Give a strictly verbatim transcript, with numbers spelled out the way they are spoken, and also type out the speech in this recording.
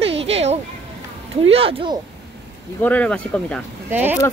이제 여, 돌려줘. 이거를 마실 겁니다. 네. 원 플러스.